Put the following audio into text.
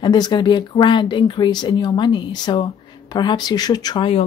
And there's going to be a grand increase in your money. So perhaps you should try your